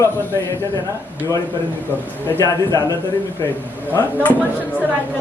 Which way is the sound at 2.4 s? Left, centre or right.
Left.